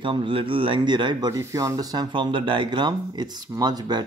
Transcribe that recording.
Becomes a little lengthy, right? But if you understand from the diagram, it's much better.